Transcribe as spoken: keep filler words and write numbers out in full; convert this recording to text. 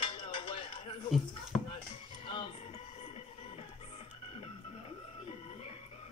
No, what? I don't know what's going on. Um.